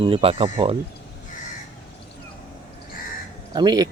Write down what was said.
পাকা ফল। আমি।